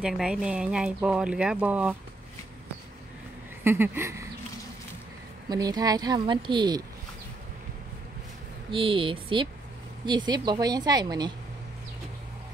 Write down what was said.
จั่งใดแหน่ ใหญ่บ่ เหลือบ่ มื้อนี้ถ่ายทำวันที่ 20 บ่พ่อใหญ่ไส้มื้อนี้